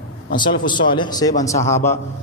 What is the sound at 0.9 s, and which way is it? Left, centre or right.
A man's voice, centre.